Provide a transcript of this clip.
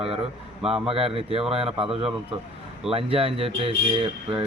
గారు మా అమ్మగారిని తీవ్రమైన పదజాలంతో లంజా అని చెప్పేసి.